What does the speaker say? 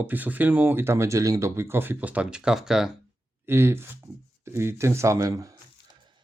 Opisu filmu i tam będzie link do Buy Coffee, postawić kawkę i tym samym.